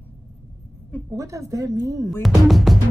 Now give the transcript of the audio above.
What does that mean?